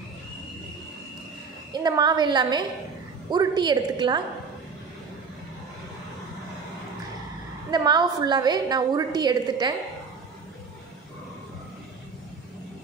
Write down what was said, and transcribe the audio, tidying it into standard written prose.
இந்த மாவு எல்லாமே உருட்டி எடுத்துக்கலாம். இந்த மாவு ஃபுல்லாகவே நான் உருட்டி எடுத்துட்டேன்.